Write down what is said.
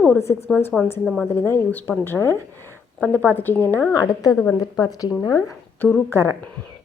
ஒரு 6 months once இந்த மாதிரி தான் யூஸ் பண்ணுறேன். வந்து பார்த்துட்டிங்கன்னா அடுத்தது வந்துட்டு பார்த்துட்டிங்கன்னா துருக்கரை.